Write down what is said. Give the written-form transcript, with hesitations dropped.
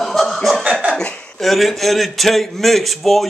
Edit, edit, tape, mix, volume.